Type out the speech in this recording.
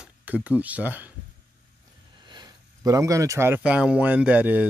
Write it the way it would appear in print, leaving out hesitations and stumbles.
Cucuzza. But I'm going to try to find one that is